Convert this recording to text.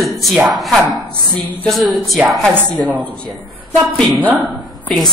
甲和 C，就是甲和 C 的共同祖先。那丙呢？丙。